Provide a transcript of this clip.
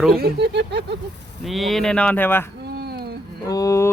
រូបនេះแน่นอนแท้วะ โอ้